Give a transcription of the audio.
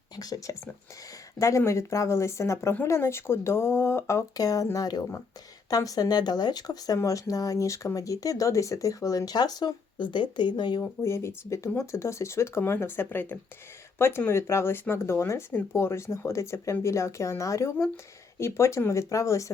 Якщо чесно. Далі ми відправилися на прогуляночку до океанаріума. Там все недалечко, все можна ніжками дійти до 10 хвилин часу з дитиною, уявіть собі, тому це досить швидко можна все пройти. Потім ми відправились в Макдональдс, він поруч знаходиться прямо біля океанаріуму. І потім ми відправилися.